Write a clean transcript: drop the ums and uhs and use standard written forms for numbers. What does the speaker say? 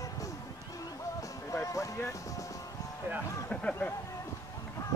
Anybody sweating yet? Yeah.